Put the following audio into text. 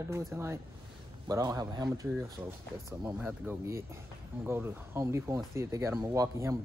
Do it tonight, but I don't have a hammer drill, so that's something I'm gonna have to go get. I'm gonna go to Home Depot and see if they got a Milwaukee hammer.